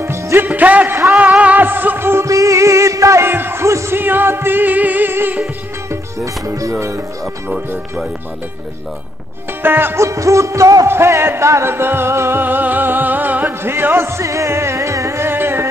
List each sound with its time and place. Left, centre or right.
0.0 s music: right
0.5 s speech: right
1.3 s music: right
2.2 s music: right
3.3 s music: right
3.6 s music: right
4.0 s music: right
6.1 s speech: right
6.7 s speech: right
9.6 s music: right
9.9 s music: right
10.9 s music: right
14.2 s music: right